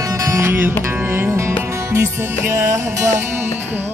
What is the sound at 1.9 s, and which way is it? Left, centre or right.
Music, right.